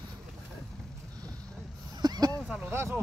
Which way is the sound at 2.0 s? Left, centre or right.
Right.